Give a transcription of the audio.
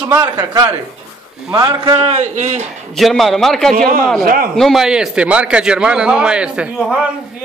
Marca care? Marca e germană, marca germană. Nu mai este, marca germană nu mai este. Johan.